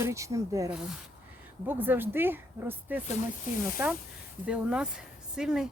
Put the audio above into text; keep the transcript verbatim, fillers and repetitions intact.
Річним деревом. Бук завжди росте самостійно там, де у нас сильний.